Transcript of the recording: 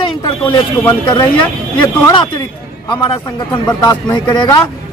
Inter college को बंद कर रही है। ये दोहरा चरित्र हमारा संगठन बर्दाश्त नहीं करेगा।